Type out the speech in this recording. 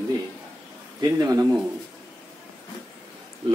దీనిని మనము.